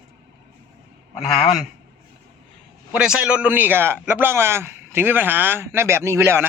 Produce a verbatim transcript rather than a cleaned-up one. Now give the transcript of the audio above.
ปัญหามัน ผู้ใดใช้รถรุ่นนี้ก็รับรองว่าถึงมีปัญหาในแบบนี้อยู่แล้วนะ